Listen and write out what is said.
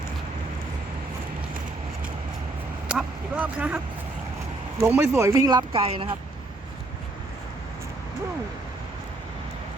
ครับอีกรอบครับ ลงไม่สวยวิ่งรับไกลนะครับ